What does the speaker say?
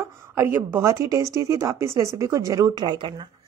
और ये बहुत ही टेस्टी थी, तो आप इस रेसिपी को ज़रूर ट्राई करना।